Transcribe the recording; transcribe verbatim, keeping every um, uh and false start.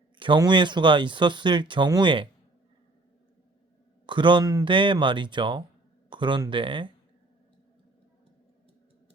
경우의 수가 있었을 경우에, 그런데 말이죠. 그런데.